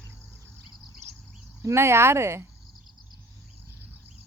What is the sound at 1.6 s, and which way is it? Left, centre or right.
Speech, right.